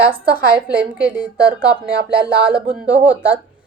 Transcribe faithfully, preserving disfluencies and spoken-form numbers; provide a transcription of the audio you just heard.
जास्त high flame केली तर कापण्या आपल्या लाल बुंद होतात.